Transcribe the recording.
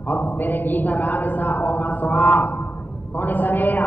Hops Beregita Babesa Oma Soa. Kone Sabera.